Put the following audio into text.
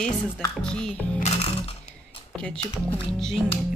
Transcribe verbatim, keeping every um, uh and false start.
Esses daqui, que é tipo comidinha.